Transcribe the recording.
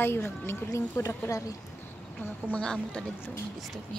Ayo naglingkod-lingkod ra ko dari. Ang akong mga amo ta didto nag-istorya.